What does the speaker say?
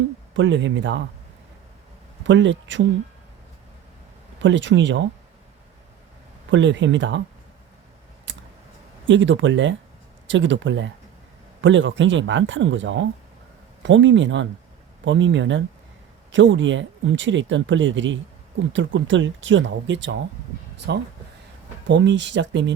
벌레회입니다. 벌레충이죠. 벌레회입니다. 여기도 벌레, 저기도 벌레. 벌레가 굉장히 많다는 거죠. 봄이면은 겨울에 움츠려 있던 벌레들이 꿈틀꿈틀 기어 나오겠죠. 그래서 봄이 시작되면.